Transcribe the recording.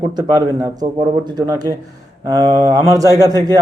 করতে পারবেন না। তো পরবর্তীতে ওনাকে আমার জায়গা থেকে।